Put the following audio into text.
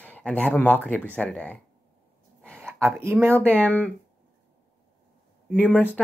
And they have a market every Saturday. I've emailed them numerous